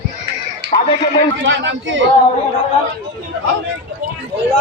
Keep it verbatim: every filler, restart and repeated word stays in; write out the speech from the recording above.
তাদেরকে বলছি।